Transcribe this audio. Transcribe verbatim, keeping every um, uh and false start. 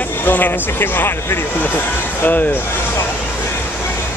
Going on? That shit came out in the video. Oh yeah.